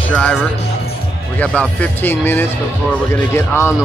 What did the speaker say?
Driver. We got about 15 minutes before we're gonna get on the